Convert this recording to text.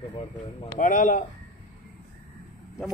పడాలా.